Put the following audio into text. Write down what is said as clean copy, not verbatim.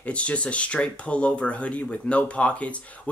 It's just a straight pullover hoodie with no pockets.